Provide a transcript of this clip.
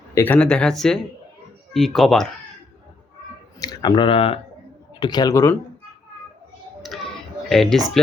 এখানে দেখাচ্ছে ই কভার, আপনারা একটু খেয়াল করুন, ডিসপ্লে।